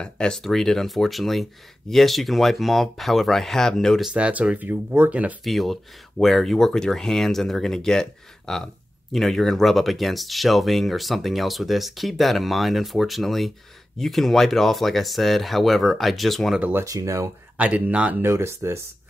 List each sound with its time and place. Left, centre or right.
0.0 s speech: centre
4.1 s speech: centre
5.4 s speech: centre
16.8 s speech: right
17.6 s speech: centre
18.2 s speech: right